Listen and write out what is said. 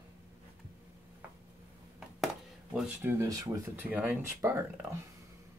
Let's do this with the TI Nspire now.